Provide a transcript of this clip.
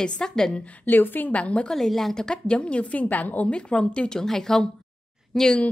Xác định liệu phiên bản mới có lây lan theo cách giống như phiên bản Omicron tiêu chuẩn hay không. Nhưng.